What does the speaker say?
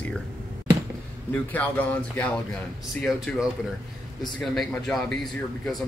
New Calgon's Galigun CO2 opener. This is going to make my job easier because I'm